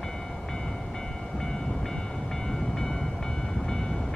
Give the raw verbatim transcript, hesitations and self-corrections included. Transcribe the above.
(no speech)